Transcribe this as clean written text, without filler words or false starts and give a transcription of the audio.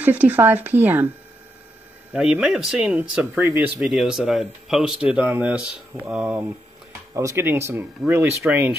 55 p.m. Now you may have seen some previous videos that I had posted on this. I was getting some really strange